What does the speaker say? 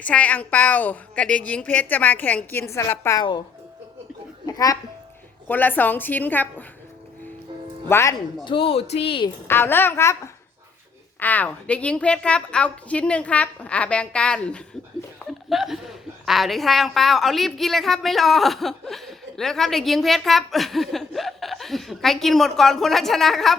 ชายอังเปากับเด็กหญิงเพชรจะมาแข่งกินซาลาเปา นะครับ คนละสองชิ้นครับ one two three เอาเริ่มครับ อ้าวเด็กหญิงเพชรครับ เอาชิ้นหนึ่งครับแบ่งกัน เด็กชายอังเปาเอารีบกินเลยครับ ไม่รอ เลยครับ เด็กหญิงเพชรครับ ใครกินหมดก่อนคนนั้นชนะครับ